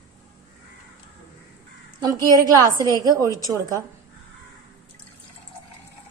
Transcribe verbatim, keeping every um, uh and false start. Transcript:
നമുക്ക് ഈ ഒരു ഗ്ലാസ്സിലേക്ക് ഒഴിച്ചു കൊടുക്കാം.